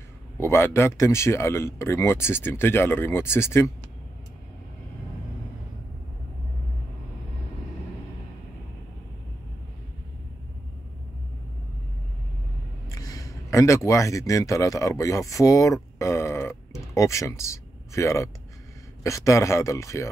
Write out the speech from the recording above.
وبعد ذاك تمشي على ال remote system، تجي على ال remote system. عندك 1 2 3 4، you have 4 options، خيارات. اختار هذا الخيار.